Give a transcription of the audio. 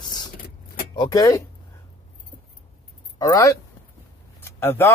Okay? All right? And